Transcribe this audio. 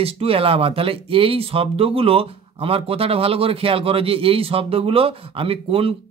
To Allahabad. তাহলে এই শব্দগুলো, আমার কথাটা ভালো করে খেয়াল করো যে এই শব্দগুলো আমি কোন